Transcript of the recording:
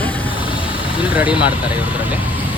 ಇಲ್ಲಿ ರೆಡಿ ಮಾಡ್ತಾರೆ ಇವ್ರದ್ರಲ್ಲಿ.